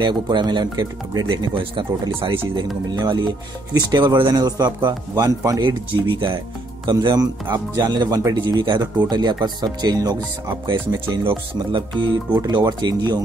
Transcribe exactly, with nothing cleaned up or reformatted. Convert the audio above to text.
आपको पूरा M eleven के अपडेट देखने को इसका टोटली सारी चीज़ देखने को मिलने वाली है, क्योंकि स्टेबल वर्जन है दोस्तों आपका one point eight G B का है। कम से कम आप जान लीजिए one point eight G B का है तो टोटली आपका सब चेंज लॉग्स आपका इसमें चेंज लॉग्स मतलब कि totally over change ही होंगे।